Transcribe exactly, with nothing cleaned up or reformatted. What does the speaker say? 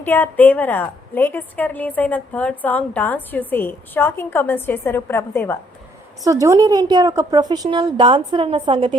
ఎన్టీఆర్ దేవర లేటెస్ట్గా రిలీజ్ అయిన third song dance చూసి షాకింగ్ కామెంట్స్ చేశారు ప్రభుదేవ. సో జూనియర్ ఎన్టీఆర్ ఒక ప్రొఫెషనల్ డాన్సర్ అన్న సంగతి.